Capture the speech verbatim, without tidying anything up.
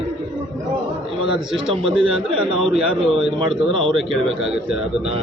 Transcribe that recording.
ಇವಾಗ ಅದು ಸಿಸ್ಟಮ್ ಬಂದಿದೆ ಅಂದರೆ ಅವ್ರು ಯಾರು ಇದು ಮಾಡ್ತಿದ್ರೋ ಅವರೇ ಕೇಳಬೇಕಾಗುತ್ತೆ ಅದನ್ನು.